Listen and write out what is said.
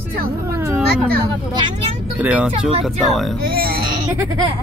맞죠? 양양. 그래요. 쭉 갔다 와요.